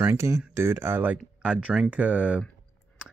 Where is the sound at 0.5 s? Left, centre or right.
Right.